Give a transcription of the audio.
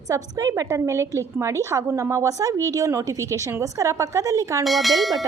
Subscribe button ಮೇಲೆ click ಮಾಡಿ ಹಾಗೂ ನಮ್ಮ ಹೊಸ ವಿಡಿಯೋ ನೋಟಿಫಿಕೇಷನ್ಗೋಸ್ಕರ ಪಕ್ಕದಲ್ಲಿ ಕಾಣುವ ಬೆಲ್ ಬಟನ್.